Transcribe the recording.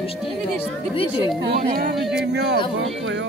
Vidim. Ne vidim ja kako je.